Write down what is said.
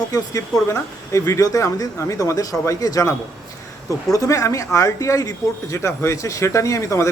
কেউ স্কিপ করবে না, এই ভিডিওতে আমি তোমাদের সবাইকে জানাবো। তো প্রথমে আমি আরটিআই রিপোর্ট যেটা হয়েছে সেটা নিয়ে আমি তোমাদের